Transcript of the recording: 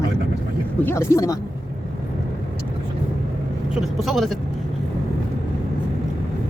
Але там є. Ну є, але снігу нема. Що ми посовувалися?